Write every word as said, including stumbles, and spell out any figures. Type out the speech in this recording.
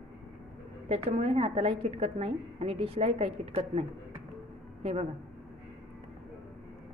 त्याच्यामुळे हे हातालाही चिटकत नाही आणि डिशलाही काही चिटकत नाही. हे बघा.